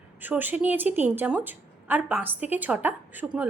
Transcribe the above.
সর্ষে নিয়েছি 3 চামচ আর 5 থেকে 6টা শুকনো।